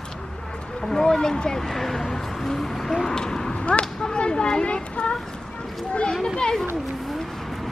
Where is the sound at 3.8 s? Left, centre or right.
Left.